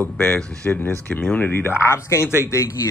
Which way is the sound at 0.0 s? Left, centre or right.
Left.